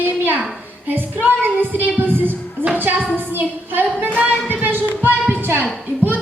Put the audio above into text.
Ім'я. Хай скрони не сріблися завчасно сніг, хай обминає тебе журба й печаль, і буде.